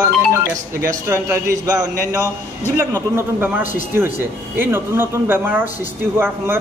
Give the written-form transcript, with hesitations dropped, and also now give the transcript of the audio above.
অন্যান্য গেষ্ট্ৰএণ্টাৰাইটিছ বা অন্যান্য যিবিলাক নতুন নতুন বেমাৰৰ সৃষ্টি হৈছে, এই নতুন নতুন বেমাৰৰ সৃষ্টি হোৱাৰ সময়ত।